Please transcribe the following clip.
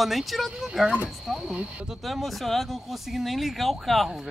Nem tirou do lugar, mas tá louco. Eu tô tão emocionado que eu não consegui nem ligar o carro, velho.